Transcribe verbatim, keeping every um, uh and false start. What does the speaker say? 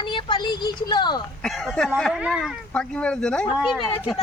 নিয়ে পালিয়ে গিয়েছিল। ফাঁকি মেরেছে না? কি মেরেছে?